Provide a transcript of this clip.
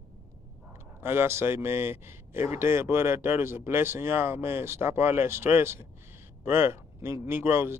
Like I say, man, every day above that dirt is a blessing, y'all, man. Stop all that stressing. Bruh, Negroes is